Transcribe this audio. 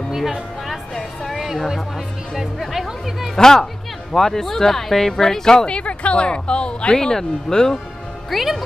We had a blast there. Sorry, I always wanted to meet you guys. I hope you guys can. What is the favorite color? What is your favorite color? Oh, green and blue. Green and